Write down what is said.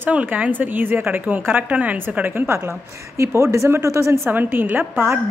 உங்களுக்கு ஆன்சர் ஈஸியாக கிடைக்கும், கரெக்டான ஆன்சர் கிடைக்கும்னு பார்க்கலாம். இப்போது டிசம்பர் 2017 பார்ட்.